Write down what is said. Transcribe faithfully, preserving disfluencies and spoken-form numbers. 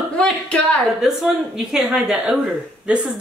Oh my God. But this one, you can't hide that odor. This is